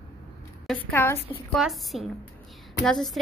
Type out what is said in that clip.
Ficou assim, ó. Nossos